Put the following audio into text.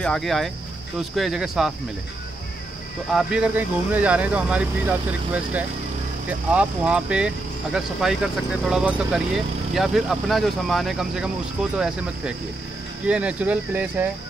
आगे आए तो उसको ये जगह साफ़ मिले। तो आप भी अगर कहीं घूमने जा रहे हैं तो हमारी प्लीज़ आपसे रिक्वेस्ट है कि आप वहाँ पे अगर सफाई कर सकते हैं थोड़ा बहुत तो करिए, या फिर अपना जो सामान है कम से कम उसको तो ऐसे मत फेंकिए कि ये नेचुरल प्लेस है।